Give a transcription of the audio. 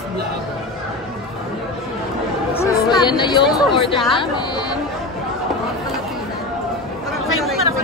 So, ayan na yung order namin.